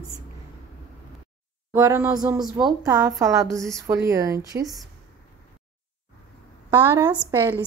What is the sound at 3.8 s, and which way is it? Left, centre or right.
Speech, centre.